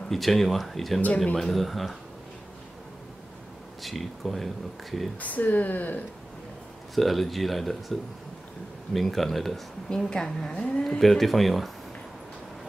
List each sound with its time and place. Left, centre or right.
0.1 s speech: centre
3.8 s speech: centre
5.2 s speech: left
7.0 s a woman's voice: centre
10.8 s speech: centre